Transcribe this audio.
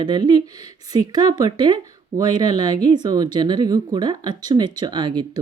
ಸಿಕ್ಕಾಪಟ್ಟೆ ವೈರಲ್ ಆಗಿ ಸೊ ಜನರಿಗೂ ಕೂಡ ಅಚ್ಚುಮೆಚ್ಚು ಆಗಿತ್ತು.